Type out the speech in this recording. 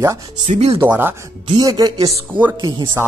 CIBIL द्वारा दिए गए स्कोर के हिसाब।